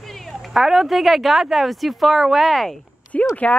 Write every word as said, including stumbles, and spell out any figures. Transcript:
I don't think I got that. It was too far away. Is he okay?